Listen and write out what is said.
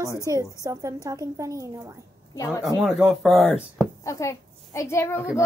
Lost a tooth, so if I'm talking funny, you know why. Yeah, I want to go first. Okay. Xavier will go.